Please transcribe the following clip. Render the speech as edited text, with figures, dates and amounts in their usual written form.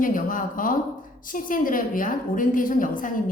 영어학원 신입생들을 위한 오리엔테이션 영상입니다.